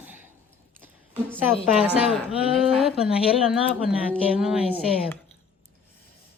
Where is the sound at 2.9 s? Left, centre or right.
Centre.